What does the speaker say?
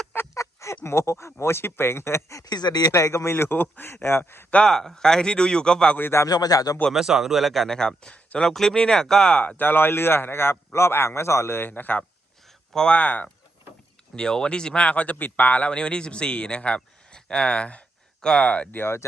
โมชิเป่งเลยทฤษฎีอะไรก็ไม่รู้นะครับ ก็ใครที่ดูอยู่ก็ฝากกดติดตามช่องมาฉาจอมป่วนแม่สอดกันด้วยแล้วกันนะครับสำหรับคลิปนี้เนี่ยก็จะลอยเรือนะครับ รอบอ่างแม่สอดเลยนะครับ เพราะว่า เดี๋ยววันที่ 15เขาจะปิดปลาแล้ววันนี้วันที่ 14 นะครับ ก็เดี๋ยวจะ